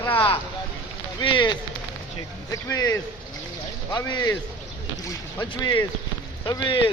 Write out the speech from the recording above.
11, 20, 21, 22, 25, 26.